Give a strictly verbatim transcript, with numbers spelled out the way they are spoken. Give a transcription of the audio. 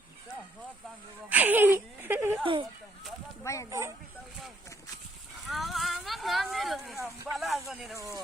আমার নাম। ভালা আছো নি রে?